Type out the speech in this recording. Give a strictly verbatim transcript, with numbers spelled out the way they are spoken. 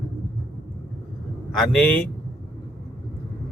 आणि.